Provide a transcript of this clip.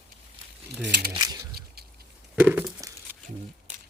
Дев'ять.